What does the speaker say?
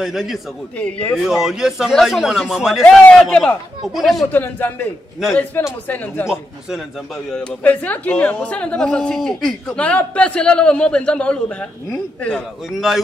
Naliesa ko. Oliesa ngai mwana mama, liesa mwana mama. Oboni moto na Nzambe. Respect na mosali na Nzambe. Mosali na Nzambe ya baba. Ezela kimia, mosali na Nzambe afasi te. Na yo pesa lelo mobe Nzambe oloba. Ngai.